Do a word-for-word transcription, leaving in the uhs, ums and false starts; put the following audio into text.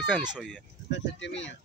ألفين شوية. ألفين وستمية.